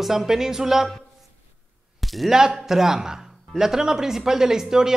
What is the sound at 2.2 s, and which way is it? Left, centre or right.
Speech, centre.